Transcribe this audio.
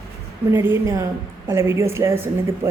முன்னாடியே நான் பல வீடியோஸில் சொன்னது.